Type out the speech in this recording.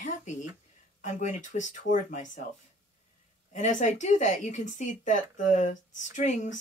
Happy, I'm going to twist toward myself. And as I do that, you can see that the strings